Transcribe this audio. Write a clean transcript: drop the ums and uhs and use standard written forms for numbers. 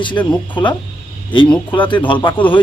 ছিলেন মুখ খোলার, এই মুখ খোলাতে ধরপাকড় হয়ে।